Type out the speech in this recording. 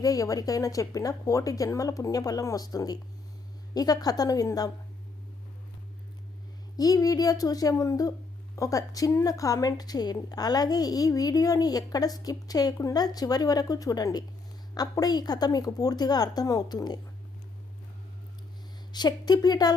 ఎవరికైనా చెప్పినా కోటి జన్మల పుణ్యఫలం వస్తుంది. ఇక కథను విందాం. ఈ వీడియో చూసే ముందు ఒక చిన్న కామెంట్ చేయండి. అలాగే ఈ వీడియోని ఎక్కడ స్కిప్ చేయకుండా చివరి వరకు చూడండి. అప్పుడే ఈ కథ మీకు పూర్తిగా అర్థమవుతుంది. శక్తిపీఠాల.